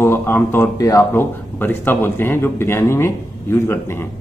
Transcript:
आमतौर पे आप लोग बरिस्ता बोलते हैं, जो बिरयानी में यूज करते हैं।